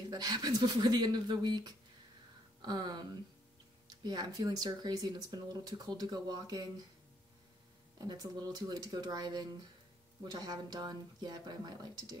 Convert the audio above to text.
If that happens before the end of the week. Yeah, I'm feeling stir crazy and it's been a little too cold to go walking, and it's a little too late to go driving, which I haven't done yet, but I might like to do.